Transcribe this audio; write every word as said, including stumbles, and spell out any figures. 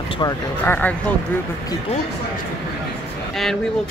Tour group, our, our whole group of people. And we will.